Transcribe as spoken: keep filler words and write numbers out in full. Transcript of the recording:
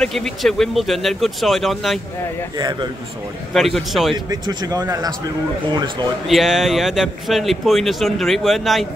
Give it to Wimbledon. They're a good side, aren't they? Yeah, yeah. Yeah, very good side. Very good side. A bit, bit touch and go in that last bit of all the corners, like. Yeah, yeah, they're certainly putting us under it, weren't they?